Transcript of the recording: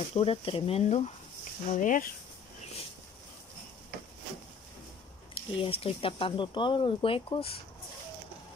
Altura tremendo. A ver. Y ya estoy tapando todos los huecos.